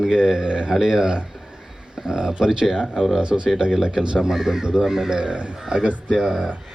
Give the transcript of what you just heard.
ನನಗೆ ಹಳೆಯ ಪರಿಚಯ, ಅವರ ಅಸೋಸಿಯೇಟ್ ಆಗೆಲ್ಲ ಕೆಲಸ ಮಾಡಿದಂಥದ್ದು. ಆಮೇಲೆ ಅಗಸ್ತ್ಯ.